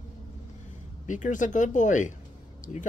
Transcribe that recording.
Beaker's a good boy. You